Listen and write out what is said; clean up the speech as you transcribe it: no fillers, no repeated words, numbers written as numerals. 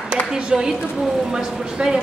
Για τη ζωή του που μας προσφέρει.